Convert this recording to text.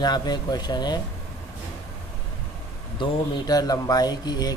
यहाँ पे क्वेश्चन है, 2 मीटर लंबाई की एक।